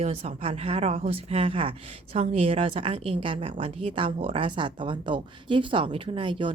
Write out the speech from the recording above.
น 2565 ค่ะ ช่องนี้เราจะอ้างอิงการแบ่งวันที่ตามโหราศาสตร์ตะวันตก 22 มิถุนายน